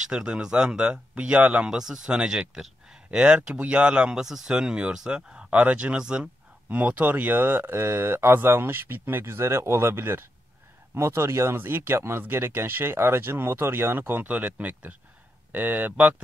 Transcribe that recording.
Çalıştırdığınız anda bu yağ lambası sönecektir. Eğer ki bu yağ lambası sönmüyorsa aracınızın motor yağı azalmış, bitmek üzere olabilir. Motor yağınızı ilk yapmanız gereken şey aracın motor yağını kontrol etmektir. Baktığınız